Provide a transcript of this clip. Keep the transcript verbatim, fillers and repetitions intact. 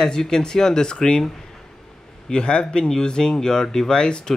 As you can see on the screen, you have been using your device to